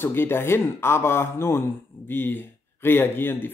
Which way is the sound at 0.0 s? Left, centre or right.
Left.